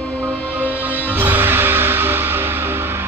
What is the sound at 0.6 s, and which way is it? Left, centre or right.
Music, right.